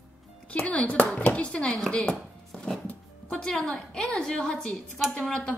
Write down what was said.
切るのにちょっと適してないので、こちらの N18 使ってもらった。